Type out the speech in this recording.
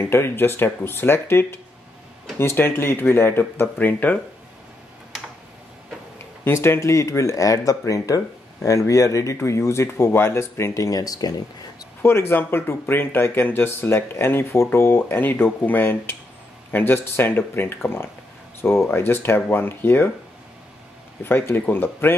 You just have to select it. Instantly it will add up the printer. Instantly it will add the printer and we are ready to use it for wireless printing and scanning. For example, to print, I can just select any photo, any document and just send a print command. So I just have one here. If I click on the print,